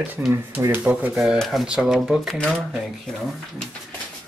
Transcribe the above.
And read a book like a Han Solo book, you know, like, you know.